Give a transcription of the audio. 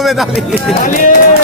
তালি।